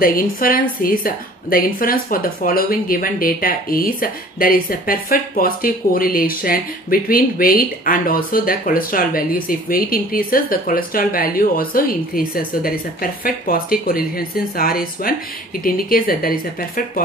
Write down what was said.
The inference for the following given data is there is a perfect positive correlation between weight and also the cholesterol values. If weight increases, the cholesterol value also increases. So there is a perfect positive correlation. Since R is 1, it indicates that there is a perfect